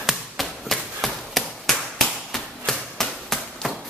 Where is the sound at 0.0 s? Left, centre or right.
Centre.